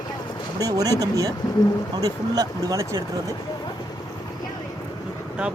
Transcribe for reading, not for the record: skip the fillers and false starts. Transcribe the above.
அப்படியே ஒரே கம்பியை அப்படியே ஃபுல்லாக இப்படி வளைச்சி எடுத்துகிட்டு வந்து டாப்.